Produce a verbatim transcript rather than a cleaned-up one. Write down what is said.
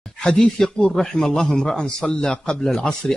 حديث يقول: رحم الله امرأ صلى قبل العصر.